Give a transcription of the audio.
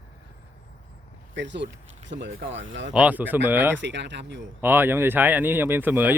เป็นสูตรเสมอก่อนแล้ว อ๋อสูตรเสมอ สีกำลังทำอยู่ อ๋อยังไม่ได้ใช้อันนี้ยังเป็นเสมอ